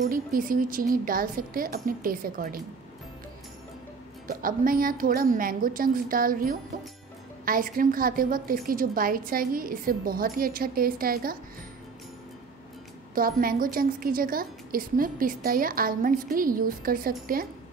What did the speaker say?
थोड़ी पीसी हुई चीनी डाल सकते हैं अपने टेस्ट अकॉर्डिंग। तो अब मैं यहाँ थोड़ा मैंगो चंक्स डाल रही हूँ। आइसक्रीम खाते वक्त इसकी जो बाइट्स आएगी इससे बहुत ही अच्छा टेस्ट आएगा। तो आप मैंगो चंक्स की जगह इसमें पिस्ता या आलमंड्स भी यूज़ कर सकते हैं।